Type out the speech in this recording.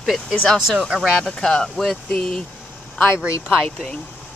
It is also Arabica with the ivory piping.